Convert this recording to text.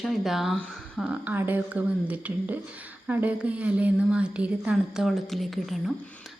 ഇതാ അടയൊക്കെ വെന്തിട്ടുണ്ട്. അടയൊക്കെ ഇലയിൽ നിന്ന് മാറ്റിയിട്ട് തണുത്ത വെള്ളത്തിലേക്ക് ഇടണം.